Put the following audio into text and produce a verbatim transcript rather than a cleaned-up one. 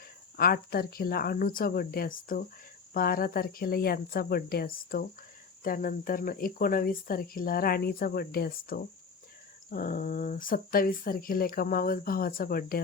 आठ तारखेला अनुचा बड्डे असतो, बारा तारखेला यांचा बड्डे असतो, त्यानंतर एकोणावीस तारखेला राणीचा बड्डे असतो, सत्तावीस तारखेला एका मावस भावाचा बड्डे.